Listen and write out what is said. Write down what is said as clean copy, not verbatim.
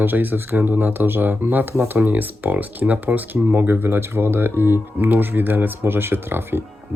Ciężej ze względu na to, że matma to nie jest polski. Na polskim mogę wylać wodę i nóż widelec może się trafi.